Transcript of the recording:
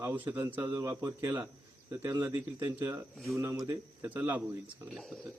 औषधांचा जर वापर केला तर त्यांना देखील त्यांच्या जीवनामध्ये त्याचा लाभ होईल चांगल्या पद्धतीने.